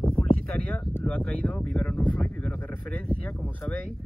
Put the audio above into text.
Publicitaria lo ha traído Viveros Nufruit, viveros de referencia, como sabéis.